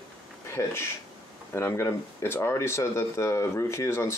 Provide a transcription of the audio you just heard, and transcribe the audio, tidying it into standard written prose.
Pitch. And I'm gonna, it's already said that the root key is on